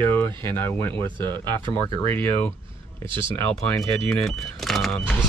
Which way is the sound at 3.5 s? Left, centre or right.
Centre.